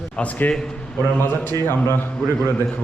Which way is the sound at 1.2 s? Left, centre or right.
Left.